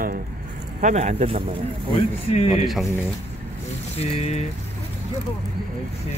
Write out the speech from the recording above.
하면 안 된단 말이야. 옳지. 많이 작네. 옳지. 옳지.